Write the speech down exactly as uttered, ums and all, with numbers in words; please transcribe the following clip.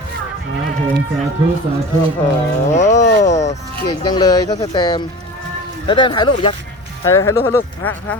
ครับผมสาธุสาธุ โอ้โห เก่งจังเลยท่านสแตม สแตมถ่ายรูปยักษ์ถ่ายถ่ายรูปถ่ายรูปฮะฮะ